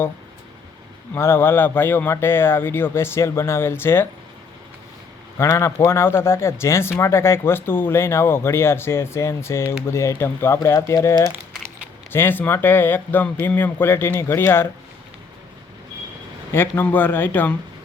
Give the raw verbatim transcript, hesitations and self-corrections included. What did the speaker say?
મારા વાલા ભાઈઓ માટે આ વિડીયો સ્પેશિયલ બનાવેલ છે. ઘણાના ફોન આવતા હતા કે જેન્ટ્સ માટે કંઈક વસ્તુ લઈને આવો, ઘડિયાળ છે, ચેન છે, એવું બધી આઈટમ. તો આપણે અત્યારે જેન્ટ્સ માટે એકદમ પ્રીમિયમ ક્વોલિટીની ઘડિયાળ, એક નંબર આઈટમ.